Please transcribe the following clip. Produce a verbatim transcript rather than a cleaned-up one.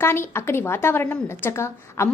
కానీ అక్కడి వాతావరణం నచ్చక అమ్మ.